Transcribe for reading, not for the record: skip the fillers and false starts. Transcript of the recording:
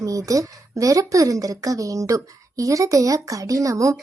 மீது வெறுப்பு இருந்திருக்க வேண்டும். இருதய கடினமும்.